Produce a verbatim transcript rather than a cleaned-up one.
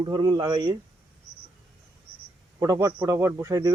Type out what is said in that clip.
Root hormone লাগাইয়ে পটাপট পটাপট বসাই দেবে।